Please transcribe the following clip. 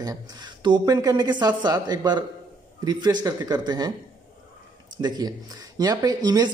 हैं। तो ओपन करने के साथ साथ एक बार रिफ्रेश करके करते हैं। देखिए यहाँ पे इमेज।